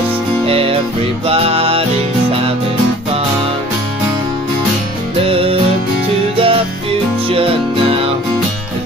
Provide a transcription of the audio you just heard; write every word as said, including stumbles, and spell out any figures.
Everybody's having fun. Look to the future now.